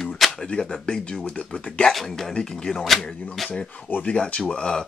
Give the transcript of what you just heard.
If you got that big dude with the Gatling gun, he can get on here. You know what I'm saying? Or if you got you a